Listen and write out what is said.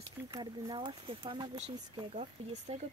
Kardynała Stefana Wyszyńskiego.